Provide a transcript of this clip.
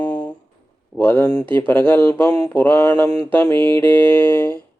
వదంతి ప్రగల్భం పురాణం తమీడే.